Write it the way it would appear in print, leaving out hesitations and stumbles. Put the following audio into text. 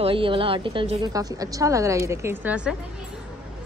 ये वाला आर्टिकल जो कि काफ़ी अच्छा लग रहा है, ये देखें इस तरह से।